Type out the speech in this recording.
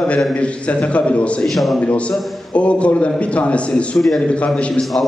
Veren bir STK bile olsa, iş adamı bile olsa o 10 koliden bir tanesini Suriyeli bir kardeşimiz aldı.